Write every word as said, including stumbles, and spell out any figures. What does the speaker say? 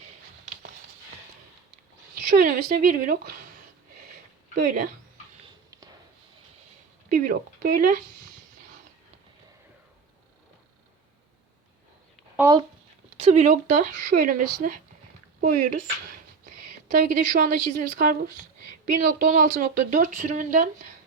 Şöyle mesela bir blok böyle. Bir blok böyle. altı blok da şöylemesine koyuyoruz. Tabii ki de şu anda çizdiğimiz karpuz bir nokta on altı nokta dört sürümünden.